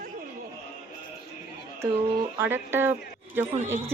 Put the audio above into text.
তো আর একটা যখন।